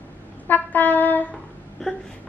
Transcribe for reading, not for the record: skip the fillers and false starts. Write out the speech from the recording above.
까까.